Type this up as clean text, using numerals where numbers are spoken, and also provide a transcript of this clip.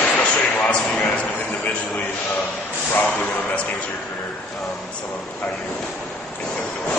Frustrating loss for you guys, but individually, probably one of the best games of your career. Some of how you feel.